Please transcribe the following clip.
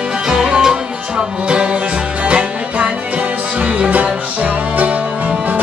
For your troubles and the kindness you have shown.